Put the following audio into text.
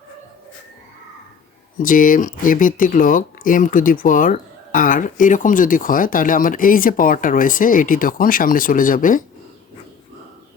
যে এ ভিত্তিক log m to the power r এরকম যদি হয়, তাহলে আমার এই যে পাওয়ারটা রয়েছে, এটি তখন সামনে চলে যাবে।